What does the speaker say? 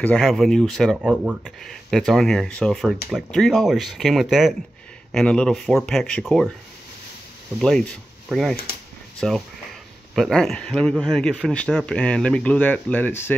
Because I have a new set of artwork that's on here. So for like $3, came with that and a little 4-pack Chakkhurr. The blades, pretty nice. So, but all right, let me go ahead and get finished up and let me glue that, let it sit.